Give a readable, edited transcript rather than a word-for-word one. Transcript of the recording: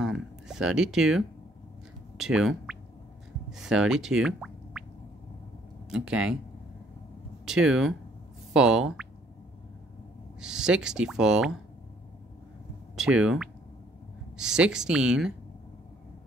32, 2, 32, okay, 2, 4, 64, 2, 16.